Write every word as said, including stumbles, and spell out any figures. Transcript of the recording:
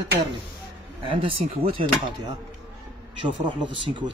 طير لي عندها سينكوات هذو خاوتي. ها شوف، روح لوض السينكوات.